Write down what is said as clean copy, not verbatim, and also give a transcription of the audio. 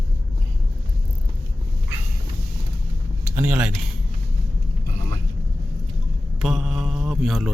อันนี้อะไรนี่ ปั๊มน้ำมัน ป๊าบ มีฮอดร